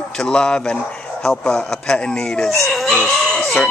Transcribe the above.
To love and help a pet in need is certainly.